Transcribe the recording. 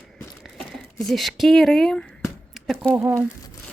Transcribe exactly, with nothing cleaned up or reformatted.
Зі шкіри такого.